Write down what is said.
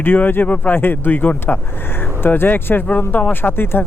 Video হয়ে যাবে প্রায় 2 ঘন্টা। তো যাই হোক, শেষ পর্যন্ত আমার সাথেই থাকুন।